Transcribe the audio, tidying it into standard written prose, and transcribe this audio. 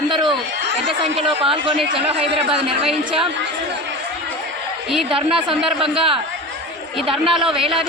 అందరూ పెద్ద సంఖ్యలో పాల్గొని చలో హైదరాబాద్ నిర్వహించాం. ఈ ధర్నా సందర్భంగా ఈ ధర్నాలో వేలాది